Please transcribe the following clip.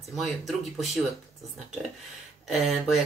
Mój drugi posiłek to znaczy, bo jak